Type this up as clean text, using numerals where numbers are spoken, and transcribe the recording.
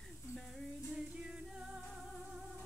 Mary, did you know?